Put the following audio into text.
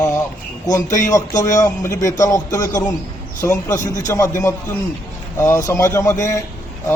कोणतंही वक्तव्य म्हणजे बेताल वक्तव्य करून स्वयंप्रसिद्धीच्या माध्यमातून समाजामध्ये.